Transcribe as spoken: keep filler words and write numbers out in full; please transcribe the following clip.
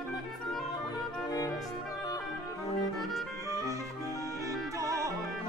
Mein Freund ist mein. Und ich bin dein.